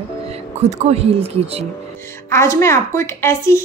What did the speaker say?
खुद को हील कीजिए। आज मैं आपको एक ऐसी